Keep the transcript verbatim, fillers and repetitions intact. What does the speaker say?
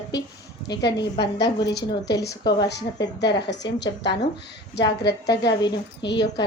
చెప్పి ఇక నీ బంధం గురించి నువ్వు తెలుసుకోవాల్సిన పెద్ద రహస్యం చెప్తాను, జాగ్రత్తగా విను. ఈ యొక్క.